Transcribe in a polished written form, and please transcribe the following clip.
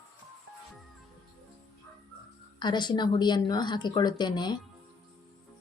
ಅರಶಿನ ಹುಡಿಯನ್ನು ಹಾಕಿಕೊಳ್ಳುತ್ತೇನೆ.